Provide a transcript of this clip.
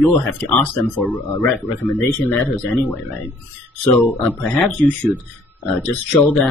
You will have to ask them for recommendation letters anyway, right? So perhaps you should just show them.